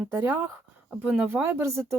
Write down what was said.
Коментарях або на Viber.